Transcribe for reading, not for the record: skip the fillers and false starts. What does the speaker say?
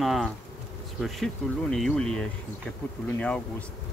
Sfârșitul lunii iulie și începutul lunii august.